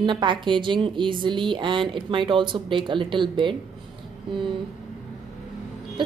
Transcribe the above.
In the packaging easily, and it might also break a little bit.